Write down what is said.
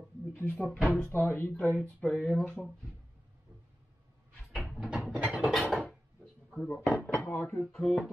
Medisterpølse, der er en dag tilbage eller så. Hvis man køber pakket kød.